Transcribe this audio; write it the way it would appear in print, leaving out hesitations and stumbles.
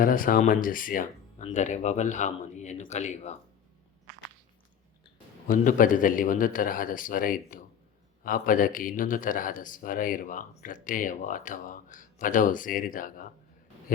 ಸ್ವರ ಸಾಮಂಜಸ್ಯ ಅಂದರೆ ವವೆಲ್ ಹಾರ್ಮೋನಿಯನ್ನು ಕಲಿಯುವ. ಒಂದು ಪದದಲ್ಲಿ ಒಂದು ತರಹದ ಸ್ವರ ಇದ್ದು ಆ ಪದಕ್ಕೆ ಇನ್ನೊಂದು ತರಹದ ಸ್ವರ ಇರುವ ಪ್ರತ್ಯಯವೋ ಅಥವಾ ಪದವೋ ಸೇರಿದಾಗ.